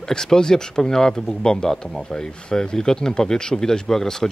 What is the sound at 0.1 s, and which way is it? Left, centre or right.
Speech, centre.